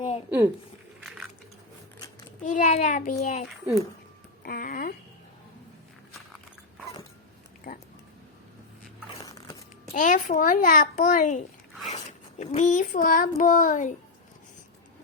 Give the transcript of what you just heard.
L R B S. A for apple. B for ball.